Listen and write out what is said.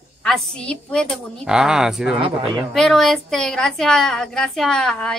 Así pues, de bonita. Ah, así de bonita, tal vez. Pero gracias a